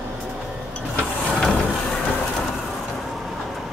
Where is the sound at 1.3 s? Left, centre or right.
Centre.